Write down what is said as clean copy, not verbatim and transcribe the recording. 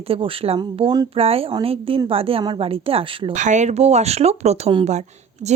খেতে বসলাম। বোন প্রায় অনেক দিন বাদে আমার বাড়িতে আসলো, ভাইয়ের বউ আসলো প্রথমবার। যে।